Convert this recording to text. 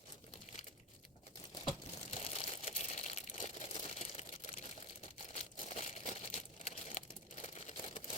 (no speech)